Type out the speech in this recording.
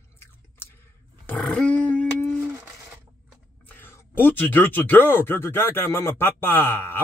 Gucci, Gucci, go, go, go, go, mama, papa.